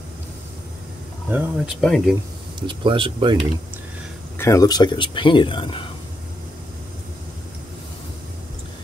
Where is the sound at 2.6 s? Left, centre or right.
Centre.